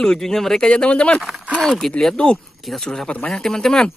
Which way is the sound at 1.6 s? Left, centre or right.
Centre.